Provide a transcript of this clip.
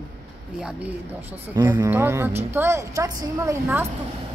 Ja bi došla sa to, znači to je, čak su imale i nastup.